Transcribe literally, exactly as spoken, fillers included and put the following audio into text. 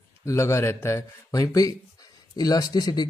लगा रहता है। वहीं पे इलास्टिसिटी।